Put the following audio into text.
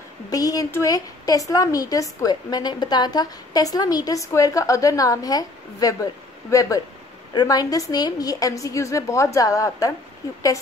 B into A, tesla metre square. मैंने बताया था Tesla metre square का अदर नाम है weber. Weber, remind this name, ये MCQs में बहुत ज़्यादा आता है।